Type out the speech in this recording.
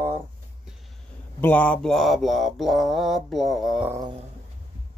Blah, blah, blah, blah, blah.